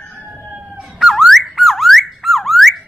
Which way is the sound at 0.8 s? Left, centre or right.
Centre.